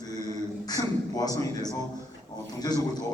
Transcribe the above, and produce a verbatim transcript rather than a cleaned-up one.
그 큰 보아선이 돼서 어, 경제적으로 더.